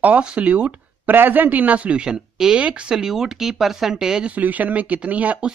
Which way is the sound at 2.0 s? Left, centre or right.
Centre.